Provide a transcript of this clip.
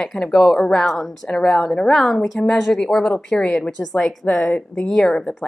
Kind of go around and around and around, we can measure the orbital period, which is like the year of the planet.